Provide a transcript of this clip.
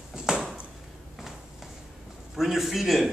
Bring your feet in.